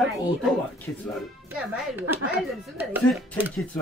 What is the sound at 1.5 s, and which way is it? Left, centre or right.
Speech, centre.